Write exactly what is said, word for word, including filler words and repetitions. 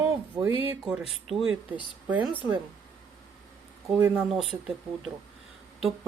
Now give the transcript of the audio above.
Ви користуєтесь пензлем, коли наносите пудру, то